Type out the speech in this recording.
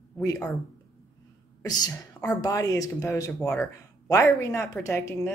Our body is composed of water. Why are we not protecting this?